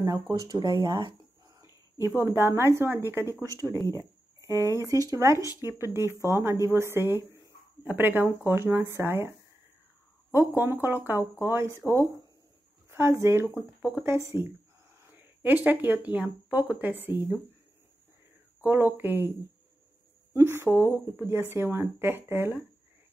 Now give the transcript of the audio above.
Canal Costura e Arte e vou dar mais uma dica de costureira. Existem vários tipos de forma de você pregar um cós numa saia, ou como colocar o cós, ou fazê-lo com pouco tecido. Este aqui eu tinha pouco tecido, coloquei um forro, que podia ser uma tertela.